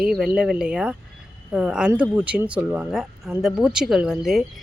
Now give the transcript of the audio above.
வெள்ளை வெள்ளையாக அந்து பூச்சின்னு சொல்லுவாங்க. அந்த பூச்சிகள் வந்து.